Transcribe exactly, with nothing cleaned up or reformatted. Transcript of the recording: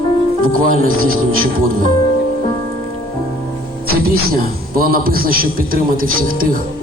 Буквально здійснюючи подвиг. Ця пісня була написана, щоб підтримати всіх тих,